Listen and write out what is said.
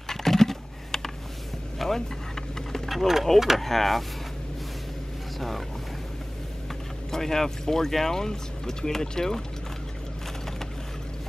That one's a little over half. So probably have 4 gallons between the two.